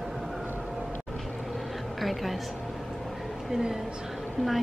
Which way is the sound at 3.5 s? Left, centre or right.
Centre.